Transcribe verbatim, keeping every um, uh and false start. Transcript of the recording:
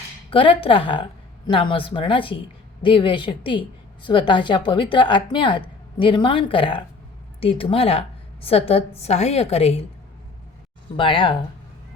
करत राहा. नामस्मरणाची दिव्य शक्ती स्वतःच्या पवित्र आत्म्यात निर्माण करा. ती तुम्हाला सतत सहाय्य करेल. बाळा.